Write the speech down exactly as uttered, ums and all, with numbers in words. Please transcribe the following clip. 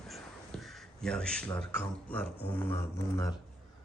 Yarışlar, kamplar, onlar bunlar.